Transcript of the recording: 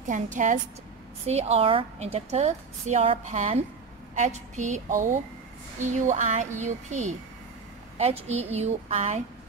Can test CR inductor, CR PAM, HPO, EUI, EUP, HEUI.